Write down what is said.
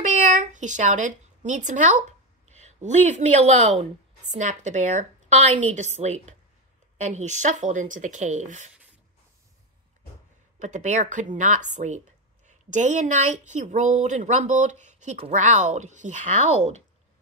Bear, he shouted. Need some help? Leave me alone, snapped the bear. I need to sleep. And he shuffled into the cave. But the bear could not sleep. Day and night he rolled and rumbled, he growled, he howled.